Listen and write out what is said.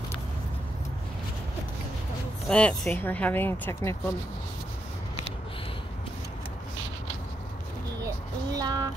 Let's see, we're having technical.